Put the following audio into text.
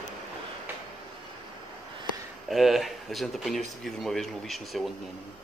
A gente apanhou este vidro uma vez no lixo, não sei onde,